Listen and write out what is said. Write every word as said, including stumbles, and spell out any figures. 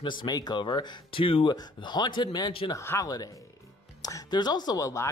Makeover to Haunted Mansion Holiday. There's also a lot.